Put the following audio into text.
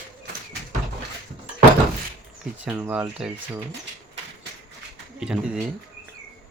Kitchen wall tiles. Kitchen. ఇది.